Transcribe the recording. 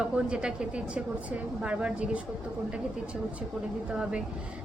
যখন যেটা খেতে ইচ্ছে করছে বারবার জিজ্ঞেস করতো কোনটা খেতে ইচ্ছে করছে, করে দিতে হবে।